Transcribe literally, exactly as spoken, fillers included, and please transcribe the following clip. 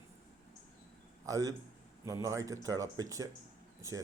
അത് നന്നായിട്ട് തിളപ്പിച്ച് ശേഷം.